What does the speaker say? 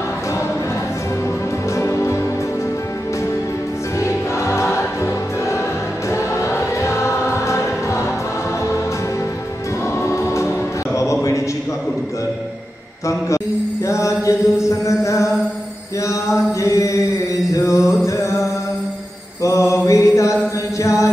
बाबा भयणीची काकूट कर तांकां. त्या जेजू संगता, त्या जेजूच्या पवित्र आत्म्याच्या.